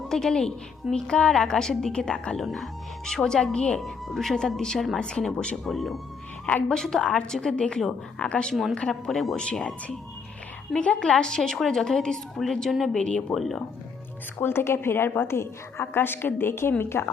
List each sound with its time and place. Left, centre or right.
0.1 s a woman's voice: centre
2.3 s a woman's voice: centre
5.6 s a woman's voice: centre
9.0 s a woman's voice: centre
10.8 s a woman's voice: centre
13.3 s speech: centre
14.3 s a woman's voice: left